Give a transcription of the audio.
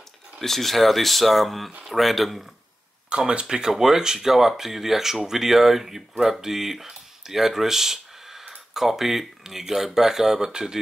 This is how this random comments picker works. You go up to the actual video, you grab the address, copy, and you go back over to